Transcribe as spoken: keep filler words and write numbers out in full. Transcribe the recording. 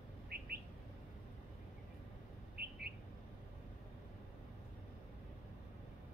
(no speech)